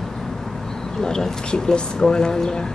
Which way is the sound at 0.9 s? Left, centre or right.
Centre.